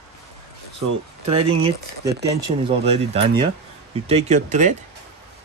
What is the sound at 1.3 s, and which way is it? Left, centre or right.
Speech, centre.